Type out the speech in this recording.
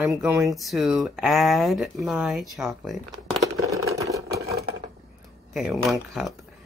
I'm going to add my chocolate. Okay, 1 cup.